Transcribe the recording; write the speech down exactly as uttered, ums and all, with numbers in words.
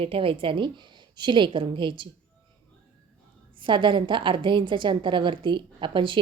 ठेवायचं आणि शिलाई करून घ्यायची. साधारणतः अर्ध्या इंचाच्या अंतरावरती आपण शिलाई.